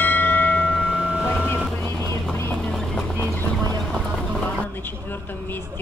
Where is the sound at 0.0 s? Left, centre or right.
Left.